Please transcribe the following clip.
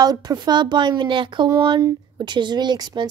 I would prefer buying the NECA one, which is really expensive.